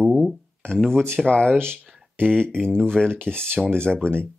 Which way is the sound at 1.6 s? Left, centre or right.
Right.